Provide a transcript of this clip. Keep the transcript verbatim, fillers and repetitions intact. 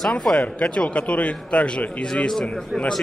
Sunfire – котел, который также известен.